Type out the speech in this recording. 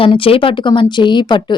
తను చేయి పట్టుకోమని చెయ్యి పట్టు.